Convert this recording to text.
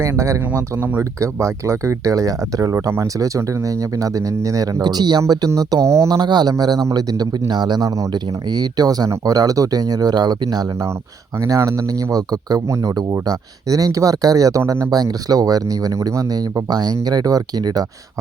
വേണ്ട കാര്യങ്ങൾ മാത്രം നമ്മൾ എടുക്കുക, ബാക്കിയുള്ളതൊക്കെ വിട്ട് കളയുക, അത്രയേ ഉള്ളൂ കേട്ടോ. മനസ്സിൽ വെച്ചുകൊണ്ടിരുന്ന് കഴിഞ്ഞാൽ പിന്നെ അതിന് തന്നെ നേരം ഉണ്ടാവുള്ളൂ. ചെയ്യാൻ പറ്റുന്ന തോന്നണ കാലം വരെ നമ്മൾ ഇതിന്റെ പിന്നാലെ നടന്നുകൊണ്ടിരിക്കണം. ഏറ്റവും അവസാനം ഒരാൾ തോറ്റ് കഴിഞ്ഞാൽ ഒരാൾ പിന്നാലെ ഉണ്ടാവണം. അങ്ങനെയാണെന്നുണ്ടെങ്കിൽ വർക്കൊക്കെ മുന്നോട്ട് പോകും കേട്ടോ. ഇതിന് എനിക്ക് വർക്ക് അറിയാത്തതുകൊണ്ട് തന്നെ ഭയങ്കര സ്ലോ ആയിരുന്നു. ഇവനും കൂടി വന്നു കഴിഞ്ഞപ്പോൾ ഭയങ്കരമായിട്ട് വർക്ക് ചെയ്യുന്നുണ്ട് കേട്ടോ.